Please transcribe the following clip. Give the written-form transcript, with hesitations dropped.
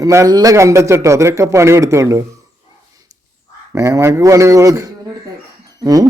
നല്ല കണ്ടച്ചട്ടോ, അതിനൊക്കെ പണി കൊടുത്തോണ്ട് മേമാക്ക് പണി കൊടുക്ക.